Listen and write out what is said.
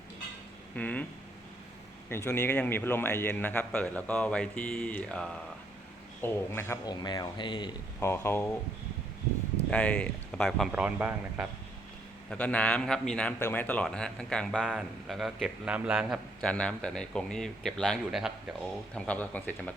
อย่างช่วงนี้ก็ยังมีพัดลมไอเย็นนะครับ เปิดแล้วก็ไว้ที่ โอ่งนะครับ โอ่งแมวให้พอเขา ได้ระบายความร้อนบ้างนะครับ แล้วก็น้ำครับมีน้ำเติมให้ตลอดนะฮะทั้งกลางบ้านแล้วก็เก็บน้ำล้างครับจานน้ำแต่ในกรงนี้เก็บล้างอยู่นะครับ เดี๋ยวทำความสะอาดเสร็จจะมา